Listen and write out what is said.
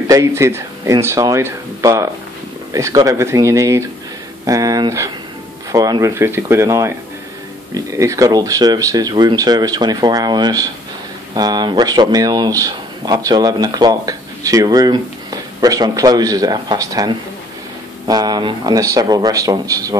Dated inside, but it's got everything you need, and for 150 quid a night, it's got all the services, room service 24 hours, restaurant meals up to 11 o'clock to your room. Restaurant closes at 10:30, and there's several restaurants as well.